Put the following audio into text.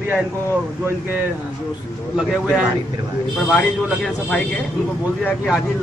दिया इनको, जो इनके जो लगे हुए हैं प्रभारी जो लगे हैं सफाई के, उनको बोल दिया कि आज ही।